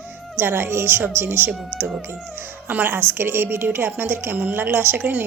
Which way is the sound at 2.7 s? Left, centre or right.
Right.